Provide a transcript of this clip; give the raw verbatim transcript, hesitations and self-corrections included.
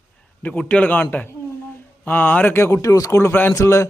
എന്റെ കുട്ടികൾ കാണട്ടെ. ആ, ആരൊക്കെയാ കുട്ടി സ്കൂളിൽ ഫ്രണ്ട്സ് ഉള്ളത്?